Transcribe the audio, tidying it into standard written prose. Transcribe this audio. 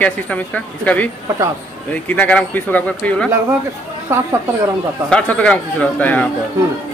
क्या सिस्टम इसका? इसका भी 50। कितना ग्राम पीस होगा आपका? लगभग 60-70 ग्राम रहता है। 60-70 ग्राम पीस रहता है यहाँ पर।